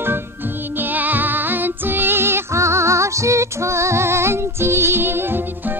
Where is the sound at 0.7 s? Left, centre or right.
Right.